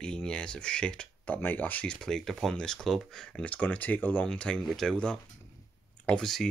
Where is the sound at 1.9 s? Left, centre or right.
Centre.